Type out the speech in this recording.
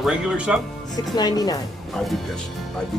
Regular sub? $6.99. I'd be pissed. I'd be